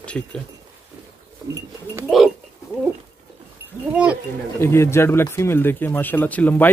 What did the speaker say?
ठीक है। एक ये jet black female देखिए माशाल्लाह अच्छी लंबाई।